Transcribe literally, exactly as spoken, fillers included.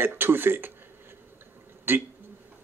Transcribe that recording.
Toothache. Do,